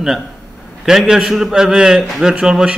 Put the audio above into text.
Ne. Kengê şûrib ev virtual machine.